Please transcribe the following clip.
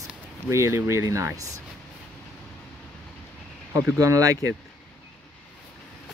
Really, really nice. Hope you're gonna like it.